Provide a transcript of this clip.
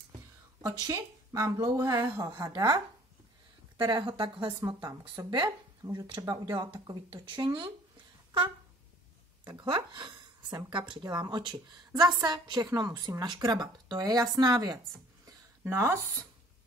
Oči mám dlouhého hada, kterého takhle smotám k sobě. Můžu třeba udělat takový točení a takhle semka přidělám oči. Zase všechno musím naškrabat, to je jasná věc. Nos.